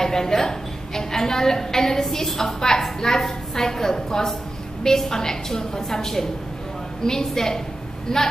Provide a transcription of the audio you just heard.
Vendor, and analysis of parts life cycle cost based on actual consumption. Means that not